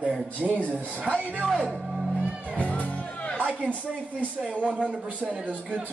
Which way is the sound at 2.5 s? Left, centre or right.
Left.